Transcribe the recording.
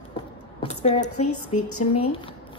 Spirit, please speak to me.